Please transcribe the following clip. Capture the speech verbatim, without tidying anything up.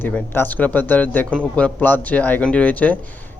দিবেন। টাচ করার পর দেখুন উপরে প্লাস যে আইকনটি রয়েছে।